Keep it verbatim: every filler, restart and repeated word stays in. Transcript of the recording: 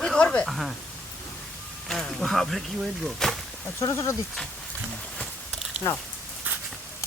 ধরবে। হ্যাঁ, বাপরে কি ওয়েট গো। ছোট ছোট দিচ্ছি, নাও।